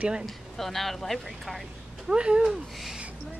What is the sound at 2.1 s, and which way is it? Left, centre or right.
Speech, right.